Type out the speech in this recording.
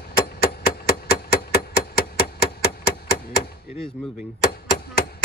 It is moving.